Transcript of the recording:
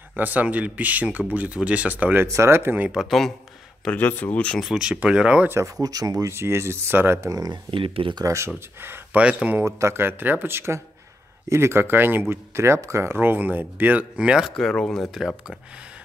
На самом деле песчинка будет вот здесь оставлять царапины, и потом придется в лучшем случае полировать, а в худшем будете ездить с царапинами или перекрашивать. Поэтому вот такая тряпочка или какая-нибудь тряпка ровная, мягкая ровная тряпка.